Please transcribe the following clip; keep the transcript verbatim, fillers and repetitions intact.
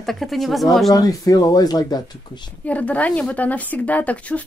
Так это So невозможно. Radharani feel always like that to Krishna. И Радхарани, вот она всегда так чувствует.